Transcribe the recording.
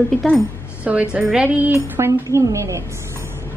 Will be done. So it's already 20 minutes.